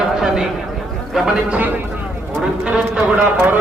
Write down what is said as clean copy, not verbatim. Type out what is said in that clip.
గమనించి వృత్తిరీత్యా కూడా పౌర.